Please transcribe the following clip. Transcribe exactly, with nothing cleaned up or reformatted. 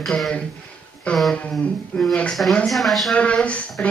Que eh, mi experiencia mayor es